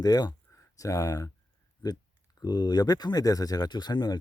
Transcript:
데요. 자, 그 여배품에 대해서 제가 쭉 설명을.